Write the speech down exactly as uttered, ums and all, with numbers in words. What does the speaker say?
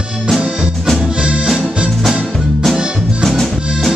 (no speech)